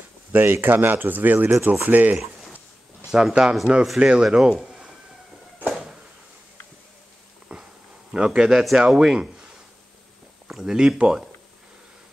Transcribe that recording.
They come out with very little flare, sometimes no flare at all. Okay, that's our wing, the Leapod.